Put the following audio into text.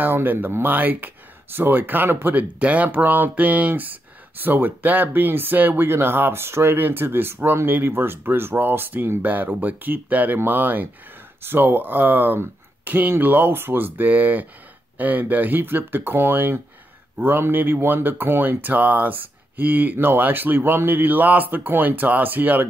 And the mic. So it kind of put a damper on things. So with that being said, we're going to hop straight into this Rum Nitty versus Brizz Rawsteen battle. But keep that in mind. So King Los was there, and he flipped the coin. Rum Nitty won the coin toss. Actually, Rum Nitty lost the coin toss. He got to